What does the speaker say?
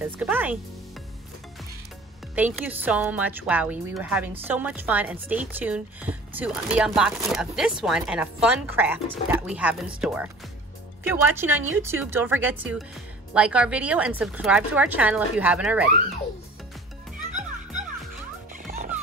Says goodbye. Thank you so much, WowWee. We were having so much fun, and stay tuned to the unboxing of this one and a fun craft that we have in store. If you're watching on YouTube, don't forget to like our video and subscribe to our channel if you haven't already.